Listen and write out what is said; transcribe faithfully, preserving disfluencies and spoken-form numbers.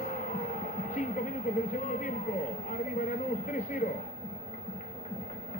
Cinco minutos del segundo tiempo. Arriba Lanús tres cero.